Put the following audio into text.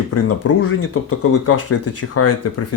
При напруженні, тобто коли кашляєте, чихаєте, при